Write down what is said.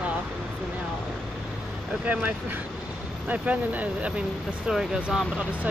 Off and it's an hour. Okay, my friend and I mean, the story goes on, but I'll just tell